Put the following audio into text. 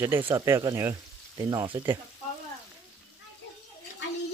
Đây sợ bé con này, để nó sẽ đẹp.